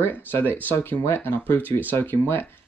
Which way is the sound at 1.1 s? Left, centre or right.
Left.